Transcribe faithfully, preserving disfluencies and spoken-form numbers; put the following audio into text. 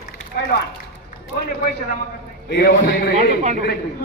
पैलवान कोणी पैसे जमा करताय? इकडे बसा, इकडे, इकडे.